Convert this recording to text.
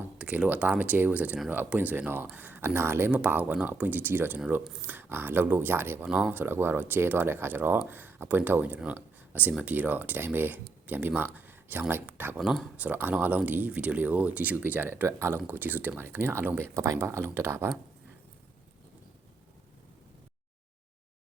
တကယ်လို့အသားမကျဲဘူးဆို ကျွန်တော်တို့အပွင့်ဆိုရင်တော့ အနာလည်းမပါဘူးပေါ့နော်။ အပွင့်ကြီးကြီးတော့ ကျွန်တော်တို့ လုပ်လို့ရတယ်ပေါ့နော်။ ဆိုတော့ အခုကတော့ ကျဲသွားတဲ့အခါကျတော့ အပွင့်ထုတ်ရင် ကျွန်တော်တို့ အဆင်မပြေတော့ ဒီတိုင်းပဲ ပြန်ပြီးမှ ရောင်းလိုက်တာပေါ့နော်။ ဆိုတော့ အားလုံးအားလုံး ဒီဗီဒီယိုလေးကို ကြည့်ရှုပေးကြတဲ့အတွက် အားလုံးကို ကျေးဇူးတင်ပါတယ်ခင်ဗျာ။ အားလုံးပဲ ဘိုင်ဘိုင်ပါ။ အားလုံး တာ့တာပါ။